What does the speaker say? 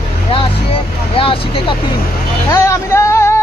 এ 80, এ 80 টাকা 3। এই আমি রে।